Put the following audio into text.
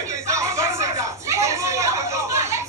Don't say that. Don't say that.